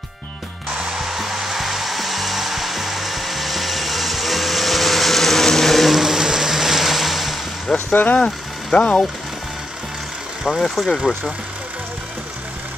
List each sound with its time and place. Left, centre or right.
0.9 s hair dryer: centre
7.7 s speech: left
8.7 s speech: left
10.5 s speech: centre